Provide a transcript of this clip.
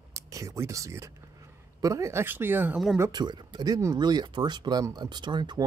Can't wait to see it. But I actually, I warmed up to it. I didn't really at first, but I'm starting to warm